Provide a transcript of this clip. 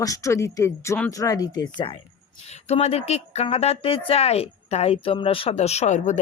কষ্ট দিতে, যন্ত্রণা দিতে চায়, তোমাদেরকে কাঁদাতে চায়। তাই তোমরা সদা সর্বদা।